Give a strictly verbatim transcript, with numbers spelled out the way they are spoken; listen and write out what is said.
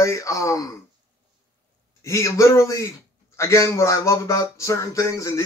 Um, he literally, again, what I love about certain things, and